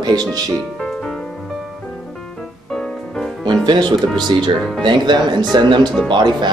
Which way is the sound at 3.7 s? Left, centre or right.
Right.